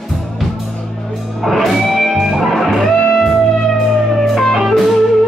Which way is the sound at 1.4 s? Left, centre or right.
Centre.